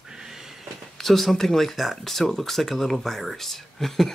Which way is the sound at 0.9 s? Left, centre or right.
Centre.